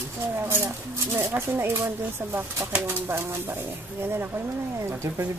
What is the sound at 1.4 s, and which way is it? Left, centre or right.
Speech, right.